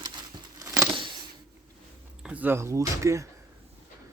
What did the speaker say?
Заглушки.